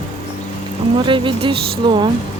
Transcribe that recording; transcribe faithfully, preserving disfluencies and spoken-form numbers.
А море відійшло.